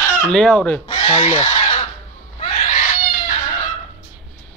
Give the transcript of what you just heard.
لیا اورے، پھڑ لیا۔